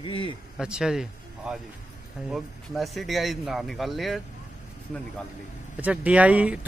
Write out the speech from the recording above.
अच्छा जी। हाँ जी। वो मैसी DI ना निकाल ली, इसने निकाल ली। अच्छा, DI।